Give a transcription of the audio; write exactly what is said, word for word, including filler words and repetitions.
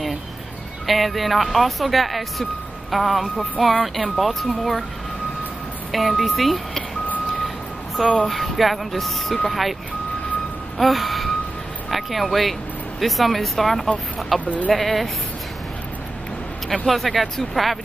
And then I also got asked to um, perform in Baltimore and D C. So, you guys, I'm just super hyped. Oh, I can't wait. This summer is starting off a blast. And plus, I got two private